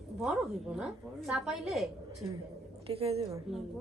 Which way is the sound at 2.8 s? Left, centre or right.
Centre.